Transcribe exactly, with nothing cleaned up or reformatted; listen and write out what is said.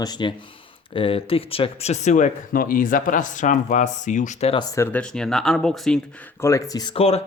Odnośnie e, tych trzech przesyłek. No i zapraszam Was już teraz serdecznie na unboxing kolekcji Score.